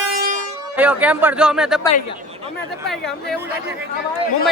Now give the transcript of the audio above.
અયો કેમ પણ જો અમે દબાઈ ગયા, અમે દબાઈ ગયા. અમને એવું લાગ્યું મુંબઈ.